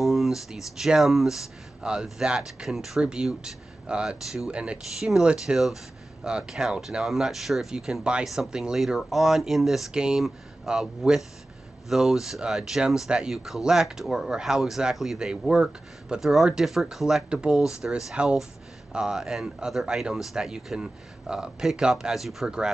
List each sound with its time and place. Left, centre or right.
0.0 s speech: centre
1.8 s a man's voice: centre
2.7 s speech: centre
3.0 s speech: centre